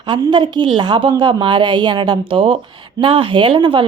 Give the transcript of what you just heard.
అందరికీ లాభంగా మారాయి అనడంతో నా హేళన వల్ల.